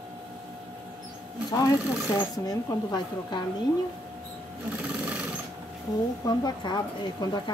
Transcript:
Só o retrocesso mesmo quando vai trocar a linha. Ou quando acaba.